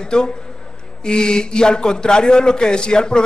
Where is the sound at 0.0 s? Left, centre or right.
Left.